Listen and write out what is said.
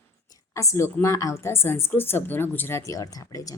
આ શ્લોકમાં આવતા સંસ્કૃત શબ્દોના ગુજરાતી અર્થ આપણે.